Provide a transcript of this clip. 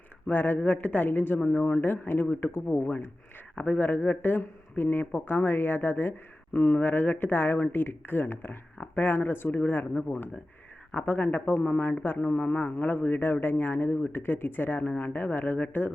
വിറക് കെട്ട് തലയിലും ചുമന്നുകൊണ്ട് അതിന്റെ വീട്ടിലേക്ക് പോവുകയാണ്. അപ്പോൾ ഈ വിറക് കെട്ട് പിന്നെ പൊക്കാൻ കഴിയാതെ അത് വിറക് കെട്ട് താഴെ വീണിട്ട് ഇരിക്കുകയാണ് അത്ര. അപ്പോഴാണ് റസൂൽ ഇവിടെ നടന്നു പോണത്. അപ്പോൾ കണ്ടപ്പോൾ ഉമ്മമാരോട് പറഞ്ഞു, ഉമ്മമ്മ നിങ്ങളെ വീട് എവിടെ, ഞാനിത് വീട്ടിലേക്ക് എത്തിച്ചേരാറുണ്ട്. വിറക് കെട്ട്.